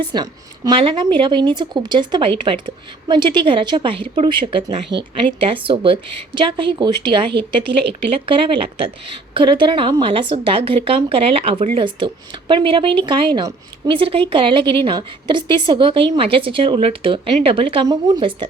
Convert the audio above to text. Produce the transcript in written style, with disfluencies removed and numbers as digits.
ना मला ना मीरावहिनीचं खूप जास्त वाईट वाटतं, म्हणजे ती घराच्या बाहेर पडू शकत नाही आणि त्याचसोबत ज्या काही गोष्टी आहेत त्या तिला एकटीला कराव्या लागतात. खरं तर ना मलासुद्धा घरकाम करायला आवडलं असतं, पण मीरावहिनी काय आहे ना, मी जर काही करायला गेली ना तर ते सगळं काही माझ्याच याच्यावर उलटतं आणि डबल कामं होऊन बसतात.